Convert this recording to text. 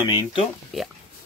Via.